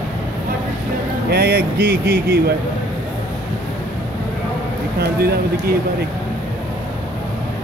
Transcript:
Yeah, gi, wait. You can't do that with the gi, buddy.